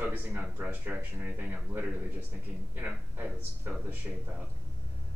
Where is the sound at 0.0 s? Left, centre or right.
Right.